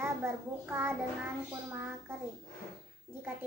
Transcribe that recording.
Berbuka dengan kurma kering. Jika